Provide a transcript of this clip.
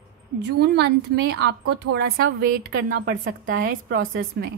June month में आपको थोड़ा सा वेट करना पड़ सकता है इस प्रोसेस में।